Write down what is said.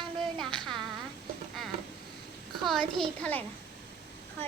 ด้วยนะคะ ข้อที่เท่าไหร่นะ ข้อ